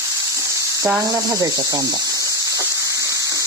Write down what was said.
चांगला भाजायचा कांदा.